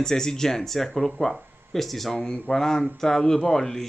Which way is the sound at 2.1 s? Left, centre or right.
Centre.